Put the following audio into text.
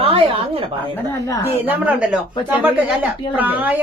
അങ്ങനെ പറയരുത്. അങ്ങനെയല്ല. നമ്മളുണ്ടല്ലോ, ഇപ്പൊ ചെറിയ നമുക്ക് അല്ല കുട്ടികളല്ലേ? പ്രായം.